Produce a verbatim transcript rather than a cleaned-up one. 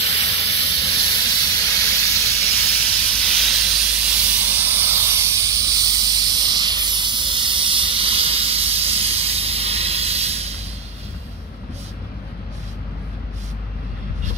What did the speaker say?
(no speech)